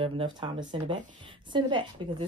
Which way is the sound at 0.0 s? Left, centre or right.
Centre.